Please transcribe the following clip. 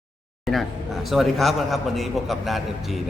พี่นาฏ สวัสดีครับนะครับวันนี้พบกับนาด MG.